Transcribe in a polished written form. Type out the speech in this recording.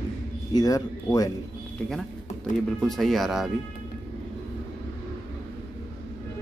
इधर OL, ठीक है ना। तो ये बिल्कुल सही आ रहा है अभी।